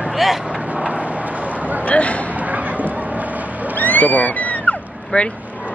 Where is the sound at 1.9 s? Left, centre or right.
Left.